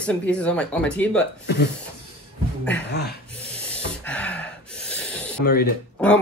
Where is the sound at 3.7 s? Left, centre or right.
Centre.